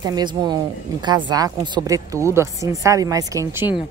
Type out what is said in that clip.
Até mesmo um casaco, um sobretudo, assim, sabe? Mais quentinho.